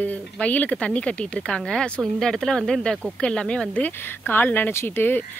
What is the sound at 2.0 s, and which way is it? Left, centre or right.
Speech, centre.